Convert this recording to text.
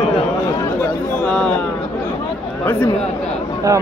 Wazimu.